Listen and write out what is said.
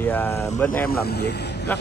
Bên em làm việc rất.